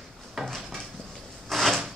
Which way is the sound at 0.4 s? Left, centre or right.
Centre.